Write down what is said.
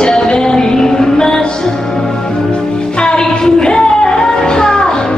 喋りましょう。ありふれた。